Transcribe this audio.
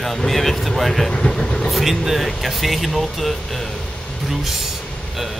Aan meewerkten waren vrienden, cafégenoten, broers.